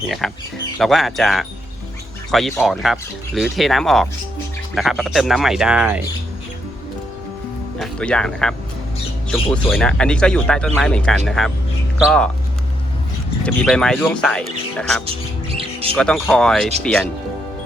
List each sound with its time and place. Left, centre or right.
0.2 s speech: centre
7.8 s speech: centre
13.4 s speech: centre
15.0 s a sound: centre
16.0 s speech: centre